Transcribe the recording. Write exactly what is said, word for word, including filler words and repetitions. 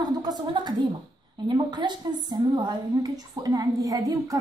ناخذ كاسرونه قديمة، يعني ما بقيناش كنستعملوها. يعني كتشوفوا أنا عندي هذه.